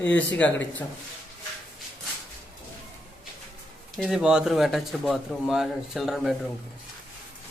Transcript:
ఏసీకి అక్కడ ఇచ్చాం. ఇది bathroom, attached bathroom మా చిల్డ్రన్ బెడ్రూమ్కి.